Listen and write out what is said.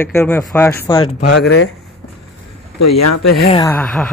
चक्कर में fast fast भाग रहे। तो यहाँ पे है।